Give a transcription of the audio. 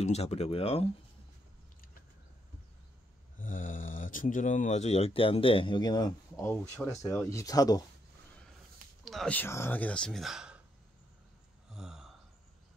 좀 잡으려고요. 아, 충주는 아주 열대한데 여기는 어우 시원했어요. 24도. 아, 시원하게 잤습니다.